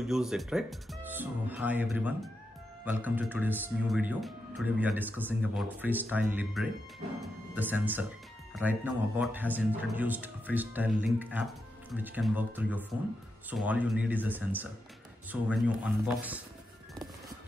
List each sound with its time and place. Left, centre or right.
0.0 s speech: centre